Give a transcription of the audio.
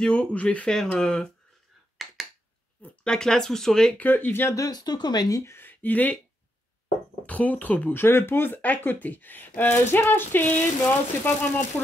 Où je vais faire la classe, vous saurez qu'il vient de Stokomani. Il est trop, trop beau. Je le pose à côté. J'ai racheté, mais c'est pas vraiment pour